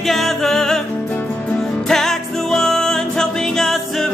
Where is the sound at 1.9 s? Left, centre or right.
Centre.